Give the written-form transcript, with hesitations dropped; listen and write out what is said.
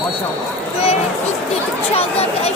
Ve ilk düdük çaldığında.